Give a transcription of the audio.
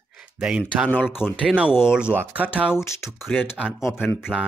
The internal container walls were cut out to create an open plan.